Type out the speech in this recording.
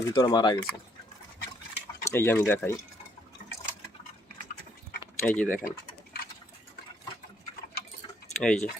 ভিতরে মারা গেছে। এই যে আমি দেখাই, এই যে দেখেন, এই যে।